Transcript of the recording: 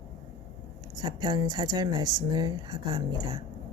4편 4절 말씀을 하가합니다.